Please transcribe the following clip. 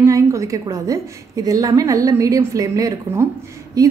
வெங்காயம் கொதிக்கக்கூடாது. இது எல்லாமே நல்ல மீடியம் ஃப்ளேம்லேயே இருக்கணும்.